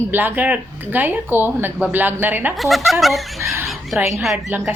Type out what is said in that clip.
Vlogger gaya ko, nagba-vlog na rin ako, charot. Trying hard lang kasi.